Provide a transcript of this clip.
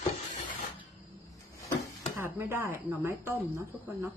ขาดไม่ได้หน่อไม้ต้มเนาะทุกคนเนาะ